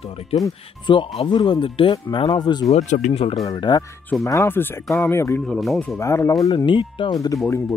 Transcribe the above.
வரைக்கும். ஸோ அவர் வந்துட்டு man of his words அப்படின்னு சொல்கிறத விட so man of his economy அப்படின்னு சொல்லணும். ஸோ வேறு லெவலில் நீட்டாக வந்துட்டு பவுலிங்.